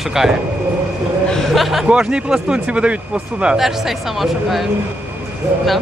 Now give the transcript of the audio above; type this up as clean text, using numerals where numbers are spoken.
Шукає. Кожній пластунці видають пластуна. Теж все й сама шукаю. Да.